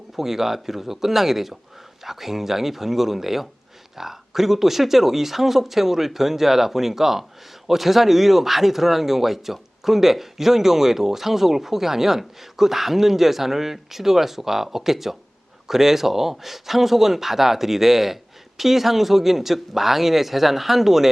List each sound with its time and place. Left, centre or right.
0.2 s speech: centre